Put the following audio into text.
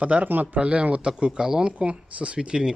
В подарок мы отправляем вот такую колонку со светильником.